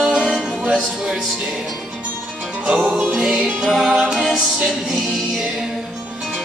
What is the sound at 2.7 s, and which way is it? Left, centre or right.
Music, right.